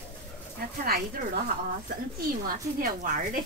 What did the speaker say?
看他俩一对儿多好啊，省寂寞，天天玩的。